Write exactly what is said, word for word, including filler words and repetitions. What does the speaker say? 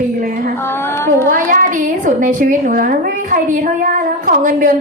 ปีเลยนะคะ หนูว่าย่าดีที่สุดในชีวิตหนูแล้วนะไม่มีใครดีเท่าย่าแล้ว ขอเงินเดือน